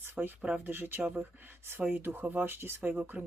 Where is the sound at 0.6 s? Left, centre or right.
Right.